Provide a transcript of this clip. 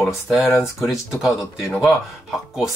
このスターアライアンスクレジットカードっていうのが発行。